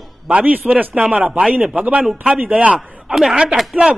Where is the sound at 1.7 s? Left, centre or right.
Right.